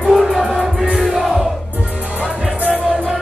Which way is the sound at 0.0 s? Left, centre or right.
Centre.